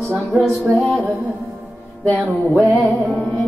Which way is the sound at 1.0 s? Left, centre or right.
Right.